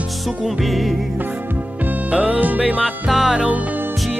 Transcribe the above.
Sucumbir. Também mataram.